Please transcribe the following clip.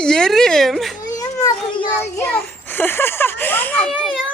Yerim.